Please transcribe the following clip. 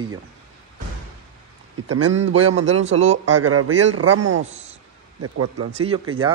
Y también voy a mandar un saludo a Gabriel Ramos de Cuautlancingo, que ya